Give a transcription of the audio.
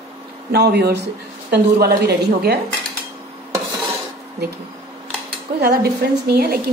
Now viewers, तंदूर वाला भी ready हो गया है। देखिए कोई ज़्यादा डिफरेंस नहीं है, लेकिन।